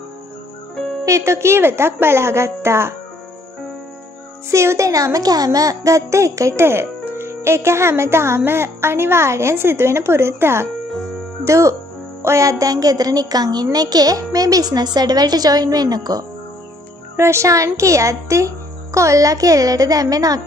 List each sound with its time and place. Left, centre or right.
1.0 s a child's voice: right
4.5 s speech: right
6.6 s a child's voice: right
17.2 s speech: right